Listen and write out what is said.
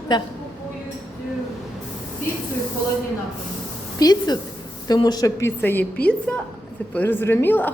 Так. Купують піцу і холодні напої. Піцу, тому що піца є піца, зрозуміло, а.